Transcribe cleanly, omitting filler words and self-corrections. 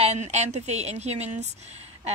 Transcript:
Empathy in humans.